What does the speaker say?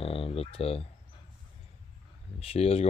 But she is